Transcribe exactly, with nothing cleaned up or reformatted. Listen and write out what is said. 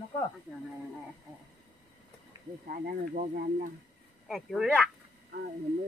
Eh, jula.